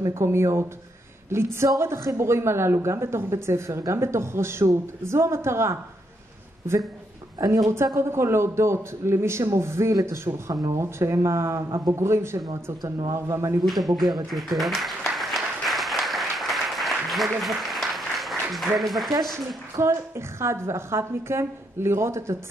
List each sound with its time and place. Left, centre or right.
0.0 s a woman's voice: right
7.3 s a woman's voice: right
10.5 s a woman's voice: right
14.3 s applause: centre
19.3 s a woman's voice: right